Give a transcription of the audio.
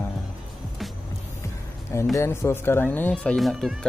And then so sekarang ni saya nak tukar.